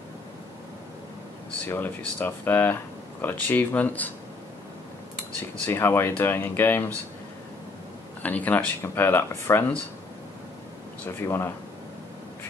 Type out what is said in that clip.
See all of your stuff there. You've got achievements, so you can see how well you're doing in games, and you can actually compare that with friends. So if you